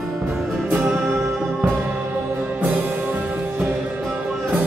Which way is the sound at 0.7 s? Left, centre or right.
Right.